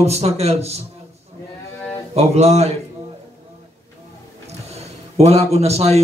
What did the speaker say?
Obstacles of life. Wala ko nasayo.